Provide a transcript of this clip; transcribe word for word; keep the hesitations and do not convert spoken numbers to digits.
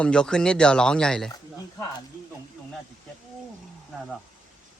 ผมยกขึ้นนิดเดียวร้องใหญ่เลย ยิ่งขายิ่งลงลงหน้าจะเจ็บน่าเปล่า